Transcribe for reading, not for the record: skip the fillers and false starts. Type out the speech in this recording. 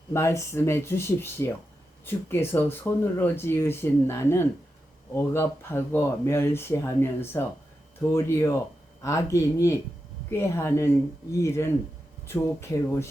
말씀해 주십시오. 주께서 손으로 지으신 나는 억압하고 멸시하면서 도리어 악인이 꾀하는 일은 좋게.